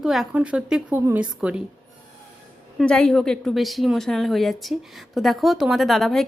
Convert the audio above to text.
এখন সত্যি খুব মিস করি। যাই হোক, একটু বেশি ইমোশনাল হয়ে যাচ্ছি। তো দেখো তোমাদের দাদাভাই।